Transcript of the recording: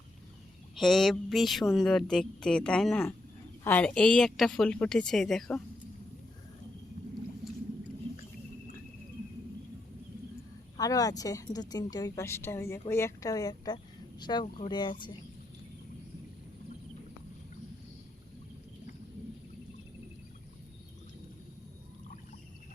হেব্বি সুন্দর দেখতে, তাই না? আর এই একটা ফুল ফুটেছে, এই দেখো। আরও আছে দু তিনটে ওই পাশটা, ওই দেখো, ওই একটা ওই একটা সব ঘুরে আছে।